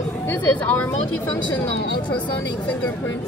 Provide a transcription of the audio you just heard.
This is our multifunctional ultrasonic fingerprint.